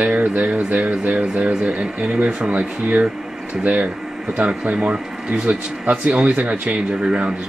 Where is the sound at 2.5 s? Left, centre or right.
Right.